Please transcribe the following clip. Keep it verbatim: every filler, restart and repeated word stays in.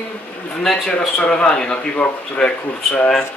W necie rozczarowanie, no piwo, które kurczę.